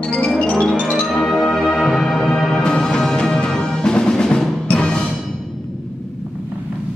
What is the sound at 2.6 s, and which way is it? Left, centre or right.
Music, centre.